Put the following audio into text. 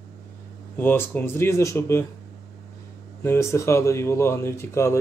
Воском зрізи, щоб не висихало і волога не втікала.